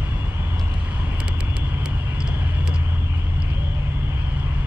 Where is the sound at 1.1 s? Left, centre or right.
Right.